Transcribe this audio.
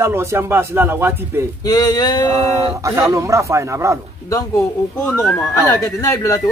Lɔ siyan ba sila la waati bɛɛ. Ye. A k'a lɔn, n bara f'a ɲɛna, a bara lɔn. Donc o ko nɔgɔma, an y'a kɛ ten, n'a y'i bila ten.